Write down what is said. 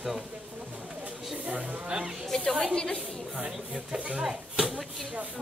めっちゃ思いっきり出していい？はい、適当に。思いっきり。